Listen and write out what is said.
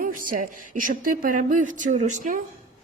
І щоб ти перебив цю русню.